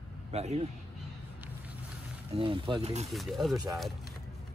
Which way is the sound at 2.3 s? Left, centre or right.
Centre.